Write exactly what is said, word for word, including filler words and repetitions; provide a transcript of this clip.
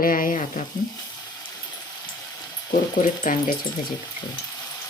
आहे. आता आपण कुरकुरीत कांद्याची भजी करूया.